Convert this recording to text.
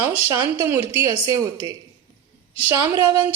शांतमूर्ती असे होते. शामरावांच्या.